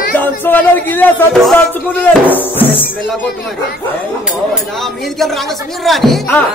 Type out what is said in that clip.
దంచడానికి ఇదే దంచుకున్నది. మీదికెళ్ళి రాగా స్పీడ్ రాని.